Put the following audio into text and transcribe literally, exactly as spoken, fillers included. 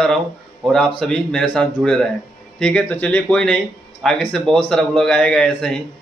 रहा हूँ और आप सभी मेरे साथ जुड़े रहें, ठीक है। तो चलिए कोई नहीं, आगे से बहुत सारा ब्लॉग आएगा ऐसे ही।